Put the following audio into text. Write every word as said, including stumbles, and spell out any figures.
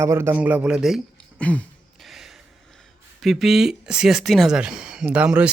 আবার দামগুলো বলে দেই। পিপি সিএস তিন হাজার দাম রয়েছে।